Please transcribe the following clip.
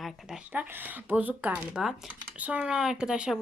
Arkadaşlar. Bozuk galiba. Sonra arkadaşlar.